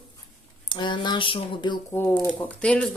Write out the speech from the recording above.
Нашого білкового коктейлю.